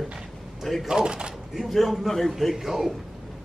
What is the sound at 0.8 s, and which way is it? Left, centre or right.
Speech, centre.